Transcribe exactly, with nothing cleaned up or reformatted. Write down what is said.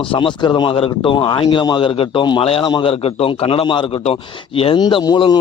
சமஸ்கிருதமாக இருக்கட்டும், ஆங்கிலமாக இருக்கட்டும், மலையாளமாக இருக்கட்டும், கன்னடமாக இருக்கட்டும், எந்த மூல.